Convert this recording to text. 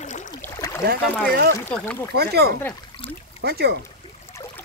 Tengan cuidado. Juancho. Juancho.